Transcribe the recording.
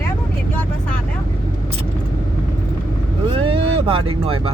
แล้วนู่นเห็นยอดปราสาทแล้ว เออพาเด็กหน่อยมา